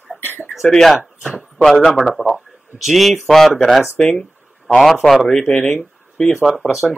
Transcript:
சரியா? இப்போ அதுதான் பண்ண போறோம். G for grasping, R for retaining, P for present.